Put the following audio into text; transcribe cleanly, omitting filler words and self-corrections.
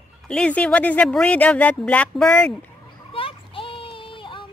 Lizzie, what is the breed of that black bird? That's a